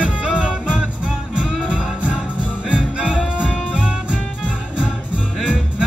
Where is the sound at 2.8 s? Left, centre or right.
Centre.